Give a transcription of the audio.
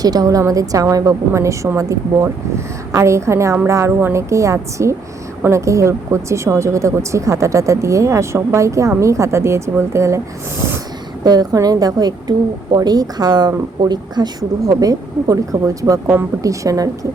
সেটা হলো আমাদের জামাইবাবু, মানে সোমাদির বর। আর এখানে আমরা আরও অনেকেই আছি, ওনাকে হেল্প করছি, সহযোগিতা করছি খাতা টাতা দিয়ে। আর সবাইকে আমিই খাতা দিয়েছি বলতে গেলে। তো এখানে দেখো একটু পরেই পরীক্ষা শুরু হবে, পরীক্ষা বলছি বা কম্পিটিশান আর কি।